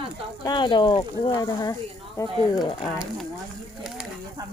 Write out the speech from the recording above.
9 ดอกด้วยนะคะ ก็คือ หนู27 ปีทำ